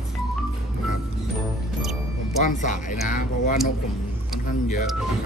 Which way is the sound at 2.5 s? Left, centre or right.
Left.